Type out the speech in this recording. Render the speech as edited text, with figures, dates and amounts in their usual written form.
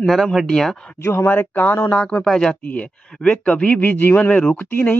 नरम हड्डियां जो हमारे कान और नाक में पाई जाती है, वे कभी भी जीवन में रुकती नहीं।